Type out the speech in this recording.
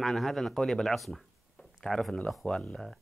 معنى هذا أن قولي بالعصمة. تعرف أن الأخوة.